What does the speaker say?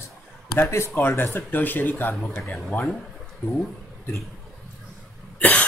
That is called as the tertiary carbocation. 1, 2, 3.